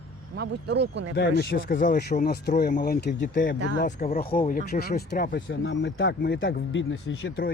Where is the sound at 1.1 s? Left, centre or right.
Left.